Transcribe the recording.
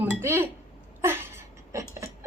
มันติ